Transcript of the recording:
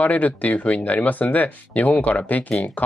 れるっていう風になりますんで、日本から北京、